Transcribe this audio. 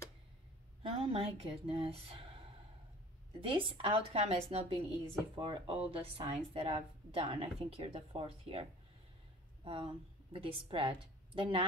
Oh my goodness. This outcome has not been easy for all the signs that I've done. I think you're the fourth here with this spread. The